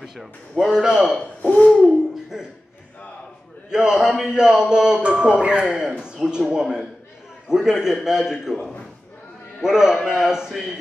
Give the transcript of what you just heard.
For sure. Word up. Ooh. Yo, how many of y'all love to hold hands with your woman? We're gonna get magical. What up, man? I see you.